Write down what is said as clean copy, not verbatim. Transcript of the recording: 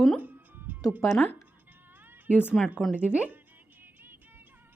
ತುಪ್ಪನ ಯೂಸ್ ಮಾಡ್ಕೊಂಡಿದ್ದೀವಿ.